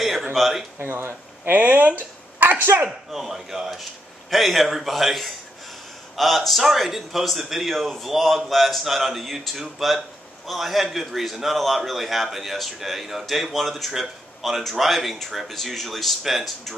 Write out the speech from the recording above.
Hey everybody. Hang on. And action! Oh my gosh. Hey everybody. Sorry I didn't post the video vlog last night onto YouTube, but, well, I had good reason. Not a lot really happened yesterday. You know, day one of the trip on a driving trip is usually spent